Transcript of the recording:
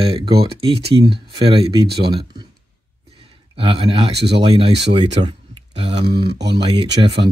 Got 18 ferrite beads on it, and it acts as a line isolator on my HF.